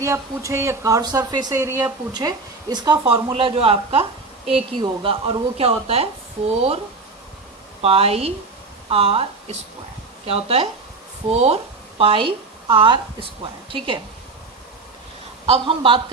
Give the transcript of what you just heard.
पूछे या curve surface area पूछे, इसका फॉर्मूला जो आपका एक ही होगा और वो क्या होता है, 4 पाई are square. क्या होता है, 4 पाई are square. ठीक है, अब हम बात